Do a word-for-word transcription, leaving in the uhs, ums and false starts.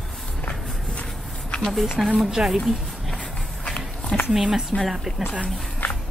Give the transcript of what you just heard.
Mabilis na lang mag-Jollibee. Mas may mas malapit na sa amin.